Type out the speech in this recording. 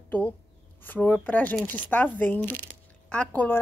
Flor pra gente estar vendo a coloração.